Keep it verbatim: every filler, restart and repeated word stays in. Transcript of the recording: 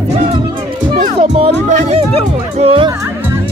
What's up, Marty, baby? How you doing? Good.